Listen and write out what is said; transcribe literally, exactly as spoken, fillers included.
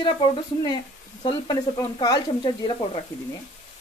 Jeera powder ಸುಮ್ಮನೆ ಸ್ವಲ್ಪನೇ ಸ್ವಲ್ಪ ಒಂದು ಕಾಲು ಚಮಚ ಜೀರಾ ಪೌಡ್ರ್ ಹಾಕಿದ್ದೀನಿ.